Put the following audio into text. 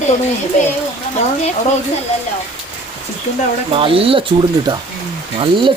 നല്ല ചൂടുണ്ട് കേട്ടോ, നല്ല.